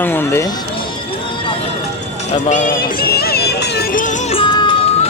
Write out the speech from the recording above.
ఉంది. బాగా.